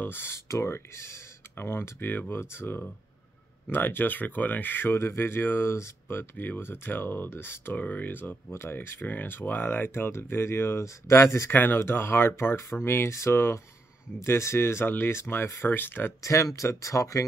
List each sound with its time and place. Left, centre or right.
0.0 s speech: left
0.5 s speech: left
2.2 s speech: left
7.7 s speech: left
11.5 s speech: left
16.2 s speech: left